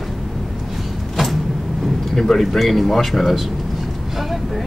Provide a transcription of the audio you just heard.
Anybody bring any marshmallows? I like.